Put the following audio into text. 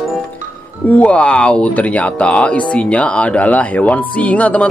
Wow, ternyata isinya adalah hewan singa teman.